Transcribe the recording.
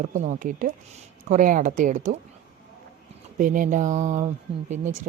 നോക്കിയിട്ട് കുറേ അടർത്തിയെടുത്തു. പിന്നെ ഇച്ചിരി.